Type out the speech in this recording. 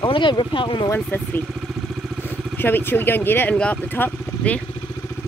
I want to go rip out on the 150. Shall we go and get it and go up the top there?